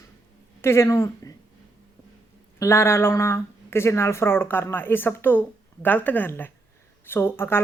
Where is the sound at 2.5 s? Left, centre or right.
Left.